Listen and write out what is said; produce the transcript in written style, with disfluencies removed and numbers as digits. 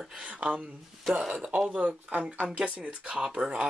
I'm guessing it's copper.